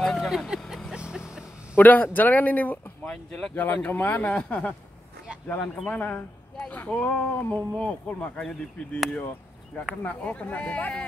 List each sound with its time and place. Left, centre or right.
0.0 s vehicle: centre
1.8 s speech: left
3.5 s speech: left
5.9 s speech: left
10.0 s speech: centre